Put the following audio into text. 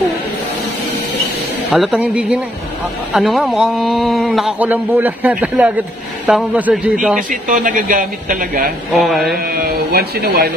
Halatang hindi ano nga, mukhang nakakulambulan na talaga. Tama ba, Sir Chito? Hindi kasi ito nagagamit talaga. Okay. Once in a while.